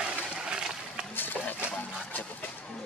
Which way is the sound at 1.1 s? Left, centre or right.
Left.